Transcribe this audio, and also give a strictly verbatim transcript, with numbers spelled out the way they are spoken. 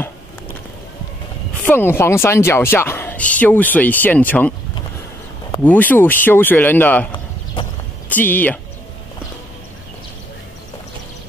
凤凰山脚下，修水县城，无数修水人的记忆啊。